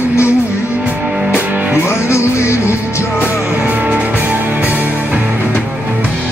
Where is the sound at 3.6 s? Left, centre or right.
Right.